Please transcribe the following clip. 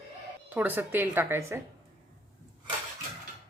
थोडंसं तेल टाकायचं आहे.